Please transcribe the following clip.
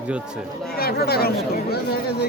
বিক্রি হচ্ছে?